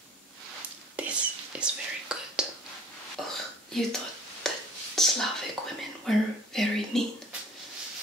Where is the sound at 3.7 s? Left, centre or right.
Centre.